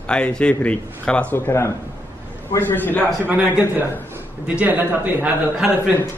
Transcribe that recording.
اي شيء free، خلاص هو كلامك. وش لا شوف، أنا قلت له الدجاج لا تعطيه، هذا friend.